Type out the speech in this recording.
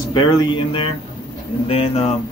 Barely in there. And then